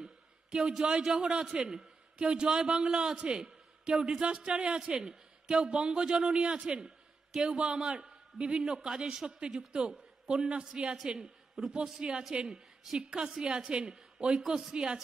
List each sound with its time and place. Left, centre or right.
0.0 s a man's voice: centre
11.6 s a man's voice: centre
14.4 s speech: centre
14.7 s a man's voice: centre